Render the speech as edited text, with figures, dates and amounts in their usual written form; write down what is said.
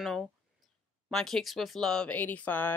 My Kicks with Love 85.